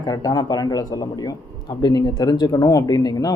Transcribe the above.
கரெக்டான பலன்களை சொல்ல முடியும். அப்படி நீங்கள் தெரிஞ்சுக்கணும் அப்படின்னீங்கன்னா.